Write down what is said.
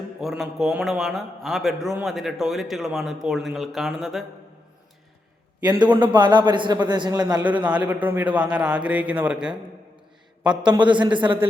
ഒരെണ്ണം കോമണുമാണ്. ആ ബെഡ്റൂമും അതിന്റെ ടോയ്ലറ്റുകളുമാണ് ഇപ്പോൾ നിങ്ങൾ കാണുന്നത്. എന്തുകൊണ്ടും പാലാ പരിസര പ്രദേശങ്ങളിൽ നല്ലൊരു 4 ബെഡ്റൂം വീട് വാങ്ങാൻ ആഗ്രഹിക്കുന്നവർക്ക് 19 സെൻറ്റ് സ്ഥലത്തിൽ.